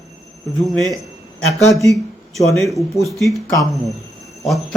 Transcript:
রুমে একাধিক জনের উপস্থিত কাম্য। অর্থাৎ।